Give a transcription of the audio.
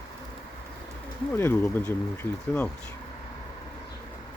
No niedługo będziemy musieli trenować.